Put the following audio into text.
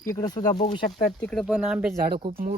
इकडं सुद्धा बघू शकतात, तिकडं पण आंब्याची झाडं खूप मोठी.